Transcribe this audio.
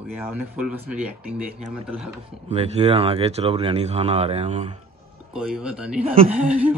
हो गया, आपने फुल बस मेरी एक्टिंग देखनी है, मैं तलहा को फोन। देखिए राणा के चलो बिरयानी खाना आ रहे हैं हम। कोई पता नहीं।